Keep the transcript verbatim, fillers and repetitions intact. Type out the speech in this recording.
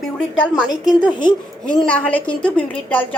বিউলির ডাল মানেই কিন্তু হিং, হিং না হলে কিন্তু বিউলির ডাল।